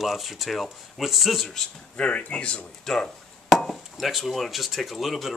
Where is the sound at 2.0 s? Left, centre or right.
Left.